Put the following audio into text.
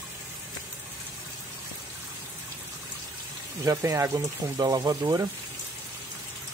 Já tem água no fundo da lavadora.